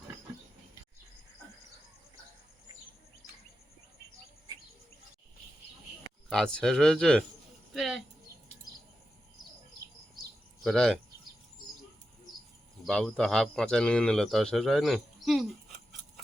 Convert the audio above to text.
কাজ শেষ হয়েছে? প্রায়। প্রায়। বাবু তো হাফ কাঁচা নিয়ে নিল, তাও শেষ হয়নি। হুম।